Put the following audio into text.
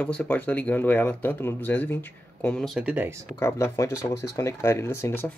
Então você pode estar ligando ela tanto no 220 como no 110. O cabo da fonte é só vocês conectarem ele assim dessa forma.